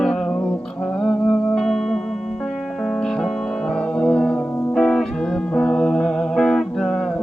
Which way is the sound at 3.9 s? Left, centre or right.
Centre.